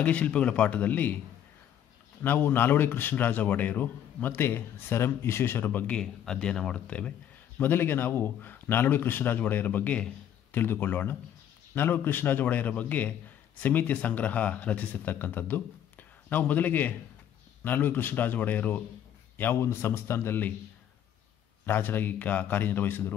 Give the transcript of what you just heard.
ಶಿಲ್ಪಗಳ ಪಾಠದಲ್ಲಿ ನಾವು ನಾಲ್ವಡಿ ಕೃಷ್ಣರಾಜ ಒಡೆಯರು ಮತ್ತು ಸರ್ ಎಂ ವಿಶ್ವೇಶ್ವರ ಬಗ್ಗೆ ಅಧ್ಯಯನ ಮಾಡುತ್ತೇವೆ. ಮೊದಲಿಗೆ ನಾವು ನಾಲ್ವಡಿ ಕೃಷ್ಣರಾಜ ಒಡೆಯರ ಬಗ್ಗೆ ತಿಳಿದುಕೊಳ್ಳೋಣ. ನಾಲ್ವಡಿ ಕೃಷ್ಣರಾಜ ಒಡೆಯರ ಬಗ್ಗೆ ಸಮಿತಿಯ ಸಂಗ್ರಹ ರಚಿಸಿರ್ತಕ್ಕಂಥದ್ದು. ನಾವು ಮೊದಲಿಗೆ ನಾಲ್ವಡಿ ಕೃಷ್ಣರಾಜ ಒಡೆಯರು ಯಾವ ಒಂದು ಸಂಸ್ಥಾನದಲ್ಲಿ ರಾಜರಾಗಿ ಕಾರ್ಯನಿರ್ವಹಿಸಿದರು.